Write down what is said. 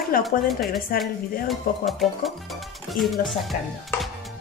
Lo pueden regresar el video y poco a poco irlo sacando.